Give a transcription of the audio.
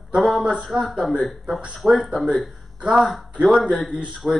Ta-mâmaskahtamik, ta-kiskweihtamik, kahkiyaw ke-kî-iskwêt.